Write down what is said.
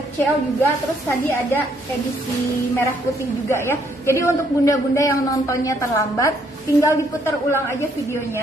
Kecil juga, terus tadi ada edisi merah putih juga ya. Jadi untuk bunda-bunda yang nontonnya terlambat, tinggal diputar ulang aja videonya.